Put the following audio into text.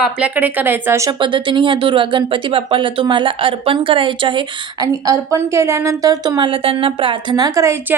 आपल्याकडे करायचा. अशा पद्धतीने ह्या दुर्वा गणपती बाप्पाला तुम्हाला अर्पण करायचे आहे आणि अर्पण केल्यानंतर तुम्हाला त्यांना प्रार्थना करायची.